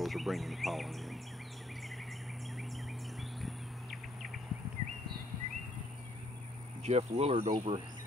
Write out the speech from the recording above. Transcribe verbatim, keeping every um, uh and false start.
Those are bringing the pollen in. Jeff Willard over.